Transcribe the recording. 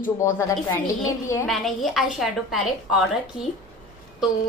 जो बहुत ज़्यादा ट्रेंडिंग में भी है। मैंने ये eye shadow palette order की। तो।